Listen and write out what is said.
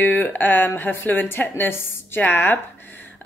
Her flu and tetanus jab.